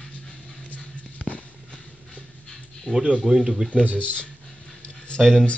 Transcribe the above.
What you are going to witness is silence.